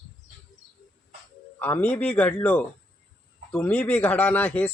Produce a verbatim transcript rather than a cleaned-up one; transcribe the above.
आम्ही बी घडलो, तुम्ही बी घडाना हे.